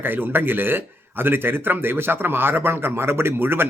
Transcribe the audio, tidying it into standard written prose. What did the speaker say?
കയ്യിലുണ്ടെങ്കിൽ അതിന് ചരിത്രം, ദൈവശാസ്ത്രം, ആരോപണങ്ങൾ മറുപടി മുഴുവൻ.